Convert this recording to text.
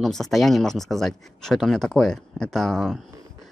Состоянии, можно сказать. Что это у меня такое? Это.